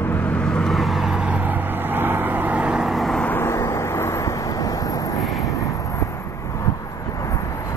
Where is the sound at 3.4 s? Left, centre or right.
Left.